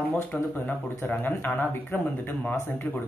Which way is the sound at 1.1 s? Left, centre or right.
Left.